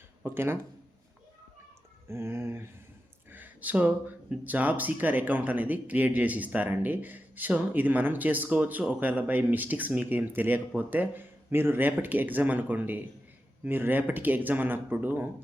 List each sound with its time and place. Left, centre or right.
0.3 s speech: right
2.0 s speech: right